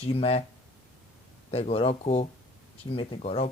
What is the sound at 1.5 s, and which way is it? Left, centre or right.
Speech, left.